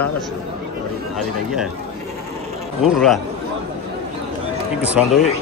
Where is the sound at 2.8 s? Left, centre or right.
Centre.